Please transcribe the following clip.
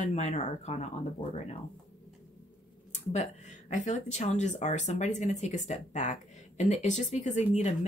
Minor arcana on the board right now. But I feel like the challenges are somebody's going to take a step back, and it's just because they need a